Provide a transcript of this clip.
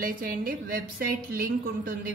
చేయండి. Website link ఉంటుంది.